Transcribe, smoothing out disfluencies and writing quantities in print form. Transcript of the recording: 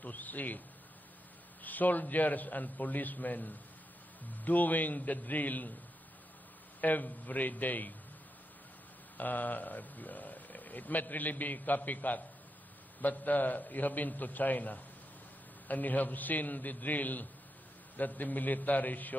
To see soldiers and policemen doing the drill every day. It might really be copycat, but you have been to China and you have seen the drill that the military shows.